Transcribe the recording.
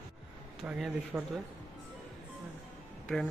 ତ ଆଜ୍ଞା, ଦେଖିପାରୁଥିବେ ଟ୍ରେନ୍।